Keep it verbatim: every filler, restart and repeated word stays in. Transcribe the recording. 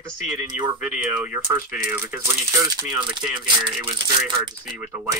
To see it in your video, your first video, because when you showed it to me on the cam here, it was very hard to see with the light.